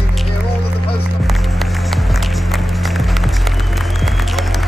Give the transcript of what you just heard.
Here, all of the post.